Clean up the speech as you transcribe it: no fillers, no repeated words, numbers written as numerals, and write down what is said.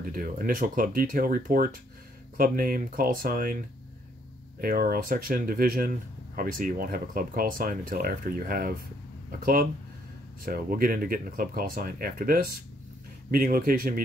To do. Initial club detail report, club name, call sign, ARRL section, division. Obviously you won't have a club call sign until after you have a club. So we'll get into getting the club call sign after this. Meeting location,